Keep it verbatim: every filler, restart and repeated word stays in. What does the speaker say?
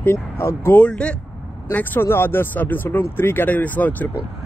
Gold, next வந்து others அப்படின்னு சொல்லிட்டு த்ரீ கேட்டகரிஸ் தான் வச்சுருப்போம்.